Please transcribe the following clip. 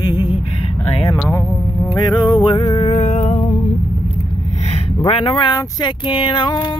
I am my own little world. Running around checking on.